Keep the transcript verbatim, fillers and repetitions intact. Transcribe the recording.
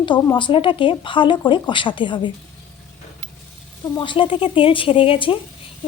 তো মশলাটাকে ভালো করে কষাতে হবে। তো মশলা থেকে তেল ছেড়ে গেছে।